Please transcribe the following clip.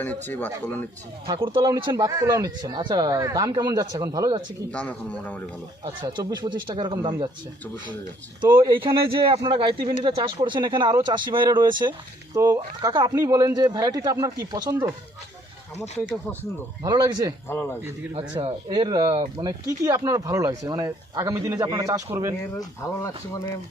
নিচ্ছি, বাদকলা নিচ্ছি। ঠাকুরতলাও নিচ্ছেন, বাদকোলাও নিচ্ছেন। আচ্ছা, দাম কেমন যাচ্ছে এখন? ভালো যাচ্ছে কি? দাম এখন মোটামুটি ভালো। আচ্ছা, 24-25 টাকা এরকম দাম যাচ্ছে। 24-25 যাচ্ছে। তো এইখানে যে আপনারা গায়ত্রী ভেন্ডিটা চাষ করছেন, এখানে আরও চাষি ভাইরা রয়েছে। তো কাকা, আপনি বলেন যে ভ্যারাইটিটা আপনার কি পছন্দ? আমার তো এটা পছন্দ। ভালো লাগছে? ভালো লাগে। আচ্ছা, এর মানে কি কি আপনার ভালো লাগছে, মানে আগামী দিনে যে আপনারা চাষ করবেন? এর ভালো লাগছে মানে।